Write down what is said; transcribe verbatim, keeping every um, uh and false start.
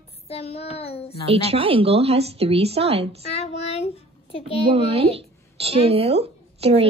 The most. A Now next. triangle has three sides. I want to get One, it. two, three.